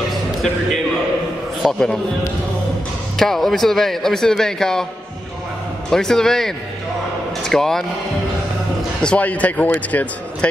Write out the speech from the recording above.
Step your game up. Fuck with him. Kyle, let me see the vein. Let me see the vein, Kyle. Let me see the vein. It's gone. That's why you take roids, kids. Take